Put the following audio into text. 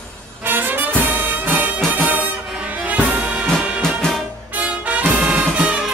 (no speech)